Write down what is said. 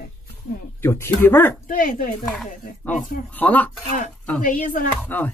就提提味儿。对对对对对，没错。好了，嗯，就这意思了。啊。